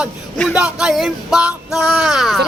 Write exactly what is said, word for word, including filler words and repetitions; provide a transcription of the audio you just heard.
Mula kay Impacta!